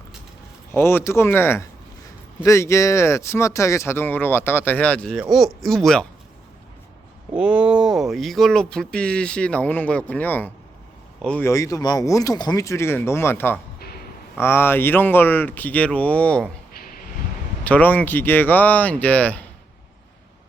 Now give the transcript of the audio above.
어우, 뜨겁네. 근데 이게 스마트하게 자동으로 왔다 갔다 해야지. 오, 이거 뭐야? 오, 이걸로 불빛이 나오는 거였군요. 어우, 여기도 막 온통 거미줄이 그냥 너무 많다. 아, 이런 걸 기계로, 저런 기계가 이제.